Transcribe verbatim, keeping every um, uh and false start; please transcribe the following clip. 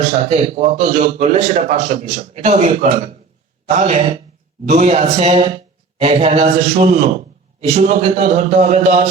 সাথে কত যোগ করলে সেটা পাঁচশো বিশ হবে, এটাও বিয়োগ করা লাগবে। তাহলে দুই আছে, এখানে আছে শূন্য, এই শূন্যকে তো ধরতে হবে দশ।